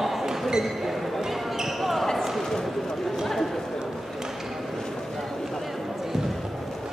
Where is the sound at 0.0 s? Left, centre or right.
Centre.